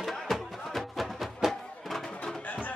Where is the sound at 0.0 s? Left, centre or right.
Centre.